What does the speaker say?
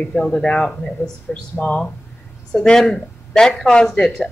Filled it out and it was for small. So then that caused it to